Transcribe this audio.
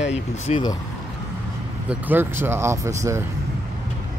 Yeah, you can see the clerk's office there.